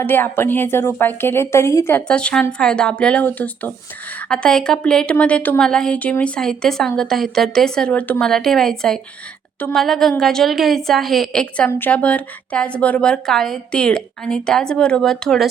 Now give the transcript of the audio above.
आपण हे जर उपाय केले तरीही त्याचा छान फायदा आपल्याला होत असतो. आता एका प्लेटमध्ये तुम्हाला हे जे मी साहित्य सांगत आहे तर ते सर्व तुम्हाला ठेवायचं आहे. तुम्हाला गंगाजल घ्यायचं आहे एक चमचाभर, त्याचबरोबर काळे तीळ आणि त्याचबरोबर थोडंसं.